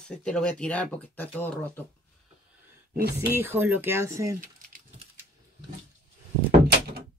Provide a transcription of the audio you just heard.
Este lo voy a tirar porque está todo roto. Mis hijos lo que hacen.